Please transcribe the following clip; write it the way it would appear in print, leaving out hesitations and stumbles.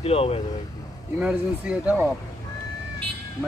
দিলে অফ হয়ে যাবে। ইমার্জেন্সি এটা অফ।